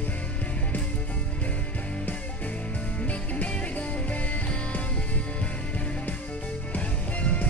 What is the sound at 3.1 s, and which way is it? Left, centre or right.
Music, left.